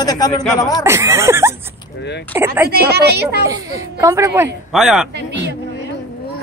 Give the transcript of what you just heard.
De Cameron de la barra. Antes de llegar ahí está un Compre pues. Vaya.